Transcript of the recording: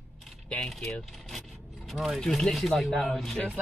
Thank you. Right. She was literally like that, wasn't she?